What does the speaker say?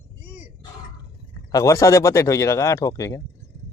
કાક વરસાદે પતે ઠોકી, કાકા આ ઠોકી કે.